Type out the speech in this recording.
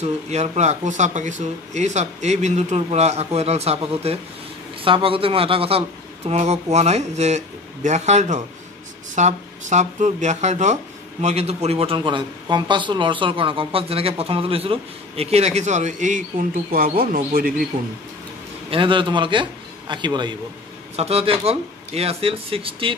ইয়াৰ পৰা আকৌ চাপ আঁকিছোঁ। এই বিন্দুটোৰ পৰা আকৌ এডাল চাপ আঁকোতে মই এটা কথা তোমালোকক কোৱা নাই যে ব্যাসাৰ্ধ চাপটোৰ ব্যাসাৰ্ধ মই কিন্তু পৰিৱৰ্তন কৰা নাই। কম্পাছটো লৰচৰ কৰা নাই, কম্পাছ যেনেকৈ প্ৰথমতে লৈছিলোঁ একেই ৰাখিছোঁ। আৰু এই কোণটো কোৱা হ'ব 90 ডিগ্ৰী কোণ। এনেদৰে তোমালোকে আঁকিব লাগিব। ছাত্ৰ ছাত্ৰীসকল, এই আছিল 60।